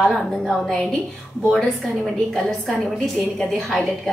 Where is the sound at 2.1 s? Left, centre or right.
Centre.